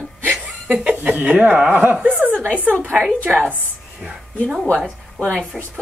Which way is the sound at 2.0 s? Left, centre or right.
Right.